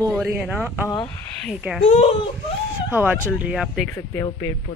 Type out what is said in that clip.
हो रही है ना, ठीक है, हवा चल रही है, आप देख सकते हैं वो पेड़ पौधे।